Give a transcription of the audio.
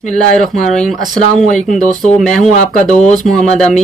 बिस्मिल्लाहिर्रहमानिर्रहीम। अस्सलाम वालेकुम दोस्तों, मैं हूं आपका दोस्त मोहम्मद अमीन।